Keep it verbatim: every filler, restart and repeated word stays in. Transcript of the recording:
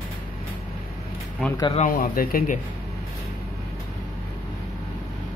On कर रहा हूँ, आप देखेंगे।